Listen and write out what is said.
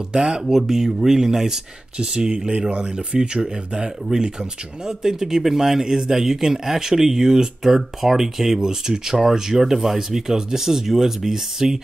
That would be really nice to see later on in the future if that really comes true. Another thing to keep in mind is that you can actually use third-party cables to charge your device, because this is USB-C.